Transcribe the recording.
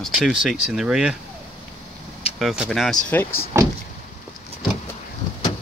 There's two seats in the rear, both have an Isofix.